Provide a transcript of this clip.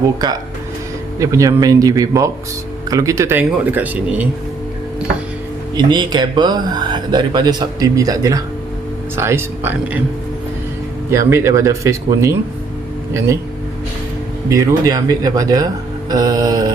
Buka dia punya main DB box. Kalau kita tengok dekat sini, ini kabel daripada sub TB tadi lah, size 4 mm. Dia ambil daripada phase kuning, yang ni biru dia ambil daripada.